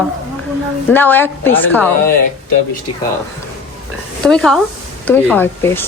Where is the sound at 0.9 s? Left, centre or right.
Centre.